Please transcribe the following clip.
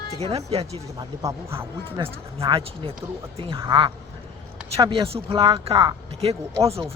တကယ်တမ်းပြန်ကြည့်ဒီမှာလီဗာပူးဟာ weakness တွေအများကြီးနဲ့သူတို့အသင်းဟာ Champion ဆုဖလားကတကယ်ကို awesome။